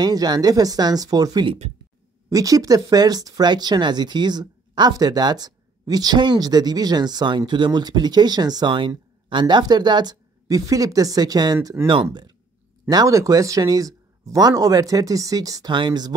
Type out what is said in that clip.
And F stands for flip. We keep the first fraction as it is. After that, we change the division sign to the multiplication sign, and after that, we flip the second number. Now the question is 1 over 36 times.